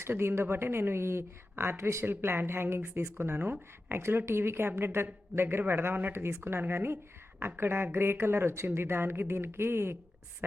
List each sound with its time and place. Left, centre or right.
0.0 s a woman's voice: right
2.0 s a woman's voice: right